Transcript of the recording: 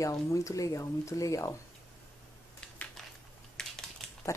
Muito legal, muito legal.